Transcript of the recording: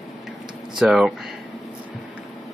So.